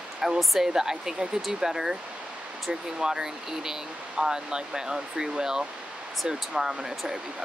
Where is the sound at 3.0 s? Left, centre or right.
Centre.